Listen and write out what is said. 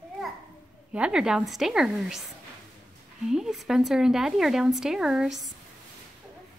Yeah, they're downstairs. Hey, Spencer and Daddy are downstairs.